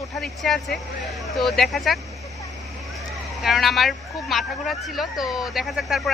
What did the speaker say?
ওঠার ইচ্ছে আছে, তো দেখা যাক, কারণ আমার খুব মাথা ঘোরাচ্ছিল, তো দেখা যাক তারপর।